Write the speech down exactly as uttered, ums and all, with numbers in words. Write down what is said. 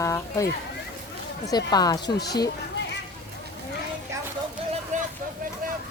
เอ้ย ไม่ใช่ปลาชูชิ